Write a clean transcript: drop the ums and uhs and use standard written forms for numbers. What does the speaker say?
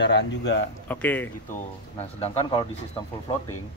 Kendaraan juga. Oke. Gitu. Nah, sedangkan kalau di sistem full floating,